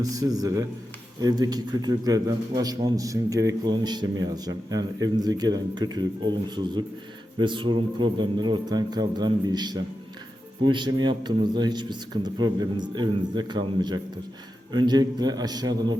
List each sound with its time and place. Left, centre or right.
0.0 s a man's voice: centre
7.3 s a man's voice: right